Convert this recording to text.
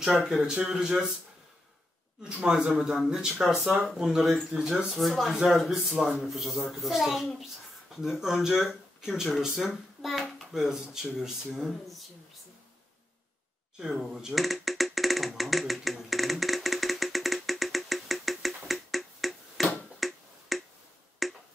Üçer kere çevireceğiz. 3 malzemeden ne çıkarsa bunları ekleyeceğiz ve güzel bir slime yapacağız arkadaşlar. Slime yapacağız. Şimdi önce kim çevirsin? Ben. Beyazıt çevirsin. Çevirsin. Çevir babacığım. Tamam, bekleyelim.